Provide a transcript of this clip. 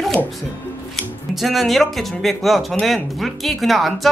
필요가 없어요. 김치는 이렇게 준비했고요. 저는 물기 그냥 안